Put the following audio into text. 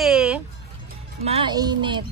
Mainit.